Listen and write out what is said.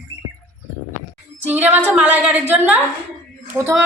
চিংড়ি মাছের মালাইকারির জন্য প্রথমে।